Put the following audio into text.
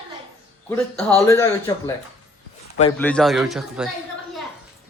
कुठे? हा, लय जागेवर चपलाय, पाईप लय जागेवर चपलाय.